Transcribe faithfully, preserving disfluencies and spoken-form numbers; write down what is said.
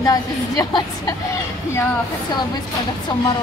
Да, это сделать. Я хотела быть продавцом мороженого.